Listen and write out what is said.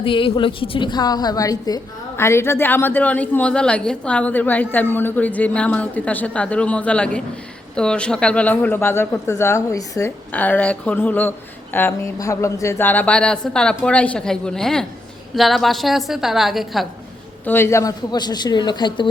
দিয়েই হলো খিচুড়ি খাওয়া হয় বাড়িতে, আর এটা দিয়ে আমাদের অনেক মজা লাগে। তো আমাদের বাড়িতে আমি মনে করি যে মেহমান অতিথি আসে তাদেরও মজা লাগে। তো সকালবেলা হলো বাজার করতে যাওয়া হয়েছে, আর এখন হলো আমি ভাবলাম যে যারা বাইরে আছে তারা পড়াইসা খাইব না, হ্যাঁ, যারা বাসায় আছে তারা আগে খাক। তো এই যে আমার ফুফা শাশুড়ি হলো খাইতে।